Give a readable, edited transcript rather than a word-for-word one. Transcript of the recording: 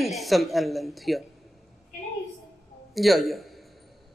Some n length, yeah. Can I use the Yeah.